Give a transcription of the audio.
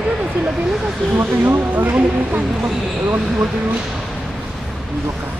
Si lo tienes así. Es igual que yo, haz de cuenta que es igual que yo. Y yo acá.